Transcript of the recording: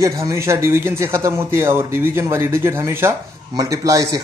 हमेशा डिवीजन से ख़त्म होती है और डिवीजन वाली डिजिट हमेशा मल्टीप्लाई से।